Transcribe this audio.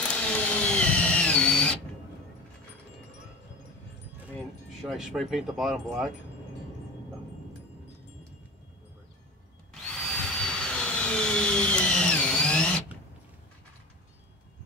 I mean, should I spray paint the bottom black? No.